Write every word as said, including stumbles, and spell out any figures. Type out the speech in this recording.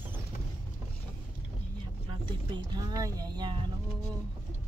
យ៉ាដល់ទីពីរហើយយ៉ាយ៉ានោះ។